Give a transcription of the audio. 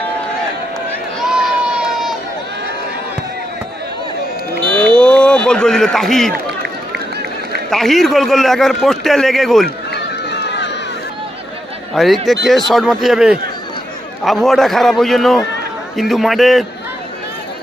ও গোল করে দিল তাহির, তাহির গোল করলো, একেবারে পোস্টে লেগে গোল। আর এদিক থেকে শট মারতে যাবে, আবহাওয়াটা খারাপ ওই জন্য কিন্তু মাঠে।